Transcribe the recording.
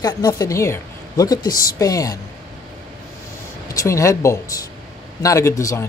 Got nothing here. Look at the span between head bolts. Not a good design.